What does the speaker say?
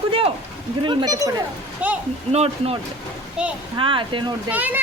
देव ग्रिलमध्ये पडेल. Note note, हां, ते नोट दे.